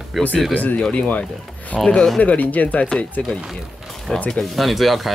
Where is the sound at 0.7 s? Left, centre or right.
Left.